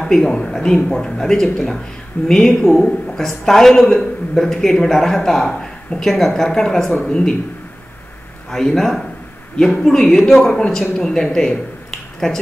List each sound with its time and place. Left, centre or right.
0.0 s speech: centre
8.5 s a man's voice: centre
11.3 s a sound: centre